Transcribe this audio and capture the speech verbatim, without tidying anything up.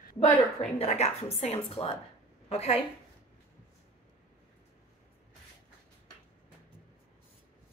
Buttercream that I got from Sam's Club, okay?